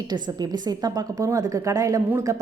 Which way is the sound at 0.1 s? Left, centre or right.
Right.